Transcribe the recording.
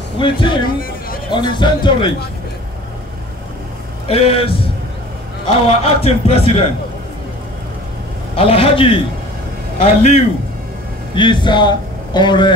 With him on his entourage is our acting president, Alhaji Aliu Yisa Ore.